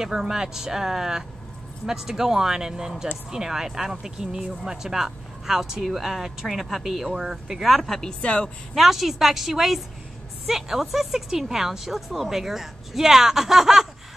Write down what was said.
Give her much to go on, and then just, you know, I don't think he knew much about how to train a puppy or figure out a puppy. So now she's back. She weighs, well, it says 16 pounds. She looks a little bigger. Yeah.